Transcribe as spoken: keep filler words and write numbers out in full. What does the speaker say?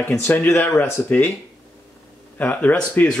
I can send you that recipe. Uh, the recipe is